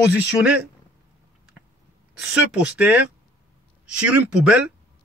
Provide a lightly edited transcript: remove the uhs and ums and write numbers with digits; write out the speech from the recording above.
Positionner ce poster sur une poubelle.